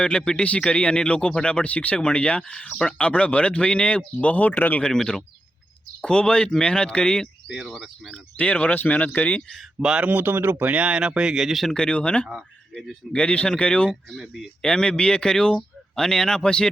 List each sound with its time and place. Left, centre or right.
0.0 s speech: left
4.5 s speech: left
4.8 s speech: centre
7.5 s speech: centre
8.4 s speech: left
8.7 s speech: left
9.8 s speech: right
10.2 s speech: right
10.8 s speech: right
11.7 s speech: left
14.1 s speech: centre
14.6 s speech: left